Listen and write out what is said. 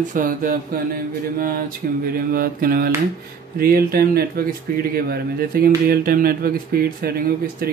स्वागत है आपका नए वीडियो में। आज के वीडियो में बात करने वाले हैं real time network speed के बारे में। जैसे कि हम real time network speed setting को किस तरीके।